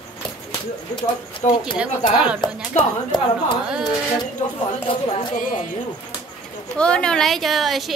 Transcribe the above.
Chỉ lấy một cái là đồ nhá. Ô, nó lấy cho.